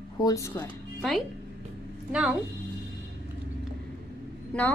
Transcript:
whole square. Fine. Now